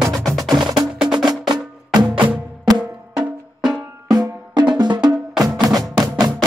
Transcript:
(no speech)